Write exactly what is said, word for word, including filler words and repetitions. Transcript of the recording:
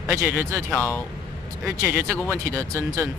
而解决这条，而解决这个问题的真正。